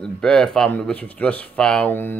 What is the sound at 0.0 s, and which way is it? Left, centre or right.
Speech, centre.